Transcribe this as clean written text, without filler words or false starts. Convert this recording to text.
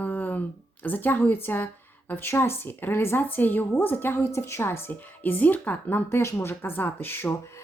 затягується в часі, реалізація його затягується в часі. І зірка нам теж може казати, що